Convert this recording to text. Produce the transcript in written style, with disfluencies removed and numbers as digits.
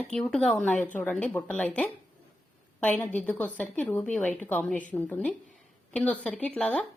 క్యూట్గా ఉన్నాయో చూడండి బుట్టలు అయితే. పైన దిద్దుకొచ్చేసరికి ruby white combination ఉంటుంది. కింద వచ్చేసరికి ఇట్లాగా.